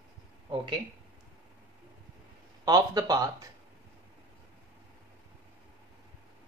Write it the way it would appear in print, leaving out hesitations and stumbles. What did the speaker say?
okay, of the path.